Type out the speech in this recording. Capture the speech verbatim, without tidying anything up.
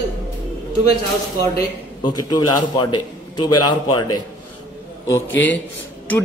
Twelve hours per day. Okay, twelve hour per day. Twelve hour per day. Okay.